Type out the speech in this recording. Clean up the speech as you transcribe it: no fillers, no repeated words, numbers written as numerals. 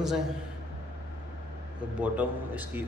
हैं। तो बॉटम इसकी।